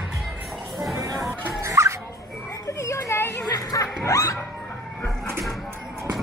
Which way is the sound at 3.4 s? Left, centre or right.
Left.